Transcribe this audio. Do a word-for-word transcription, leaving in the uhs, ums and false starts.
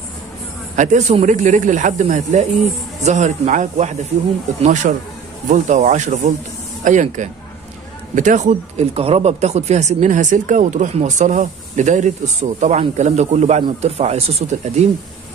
هتقيسهم رجل رجل لحد ما هتلاقي ظهرت معاك واحدة فيهم اتناشر فولت أو عشرة فولت ايا كان. بتاخد الكهرباء، بتاخد فيها منها سلكه وتروح موصلها لدايره الصوت. طبعا الكلام ده كله بعد ما بترفع اي سي الصوت القديم.